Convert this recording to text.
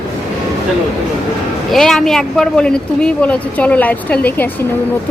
চলো চলো। আমি একবার বলিনি, তুমিই বলেছো চলো লাইফস্টাইল দেখে আসি নতুন।